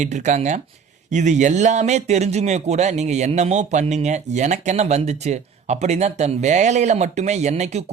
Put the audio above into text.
இருக்காங்க. இது எல்லாமே தெரிஞ்சுமே கூட நீங்கள் என்னமோ பண்ணுங்க, எனக்கு என்ன வந்துச்சு அப்படின்னா தன் வேலையில் மட்டுமே என்னைக்கு.